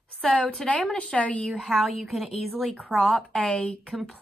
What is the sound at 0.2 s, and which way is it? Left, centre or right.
Speech, left.